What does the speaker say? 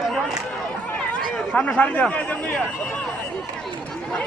সামনে সারি যাও।